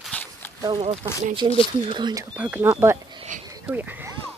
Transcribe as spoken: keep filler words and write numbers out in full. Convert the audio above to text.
I don't know if I mentioned if we were going to a park or not, but here we are.